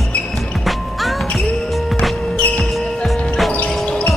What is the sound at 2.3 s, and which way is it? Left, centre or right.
Music, left.